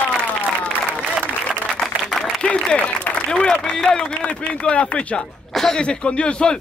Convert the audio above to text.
Gente, les voy a pedir algo que no les pedí en toda la fecha. Ya que se escondió el sol,